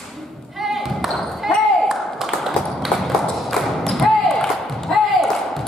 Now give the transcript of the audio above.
Hey! Hey! Hey! Hey!